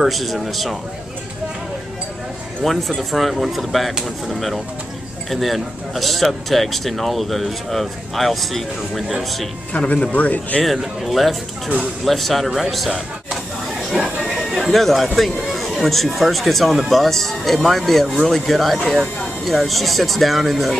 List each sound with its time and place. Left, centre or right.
0.0 s a man's voice: centre
2.6 s a man's voice: centre
9.7 s speech: left
10.6 s a man's voice: centre
13.3 s a sound: centre
14.7 s a man's voice: centre